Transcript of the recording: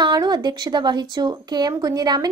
നാണു അധ്യക്ഷത വഹിച്ചു. KM Kunhiraman.